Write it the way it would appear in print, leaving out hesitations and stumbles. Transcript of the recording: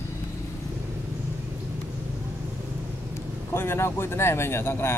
អង្គុយវានៅអង្គុយទៅនេះមិញសង្ក្រា។